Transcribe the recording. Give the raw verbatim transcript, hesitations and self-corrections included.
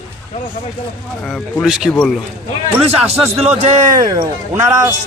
আহ, police কি বললো? Police আশ্বাস দিল যে ওনারা।